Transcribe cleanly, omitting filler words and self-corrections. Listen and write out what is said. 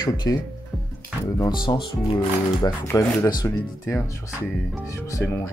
Choqué, dans le sens où faut quand même de la solidité, hein, sur ces longerons.